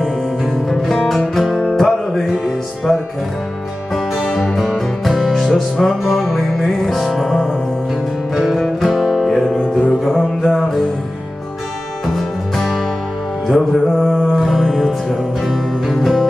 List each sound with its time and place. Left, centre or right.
1.3 s music: centre
4.7 s music: centre
8.5 s music: centre
9.6 s music: left
10.0 s music: centre
12.1 s music: centre